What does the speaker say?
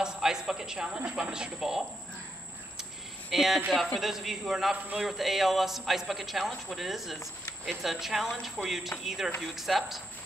Ice Bucket Challenge by Mr. DeBall. And for those of you who are not familiar with the ALS Ice Bucket Challenge, what it is, is it's a challenge for you to either, if you accept,